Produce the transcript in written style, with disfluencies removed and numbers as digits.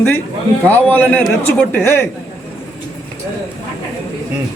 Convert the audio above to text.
కావాలనే రెచ్చగొట్టి.